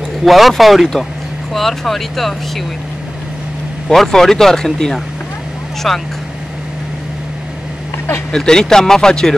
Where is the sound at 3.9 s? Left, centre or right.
Centre.